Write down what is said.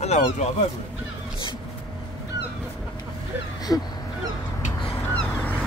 And now I'll drive over it.